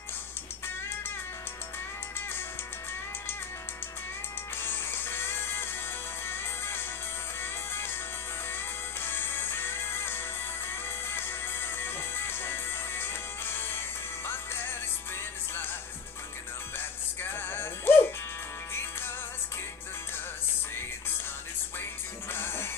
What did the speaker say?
My daddy spent his life looking up at the sky. Woo! He cussed, kicked the dust, saying, son, it's way too dry.